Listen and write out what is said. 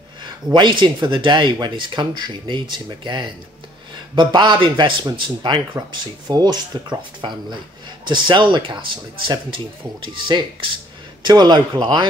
waiting for the day when his country needs him again. But bad investments and bankruptcy forced the Croft family to sell the castle in 1746 to a local iron